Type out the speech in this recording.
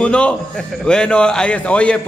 Uno. Bueno, ahí está. Oye,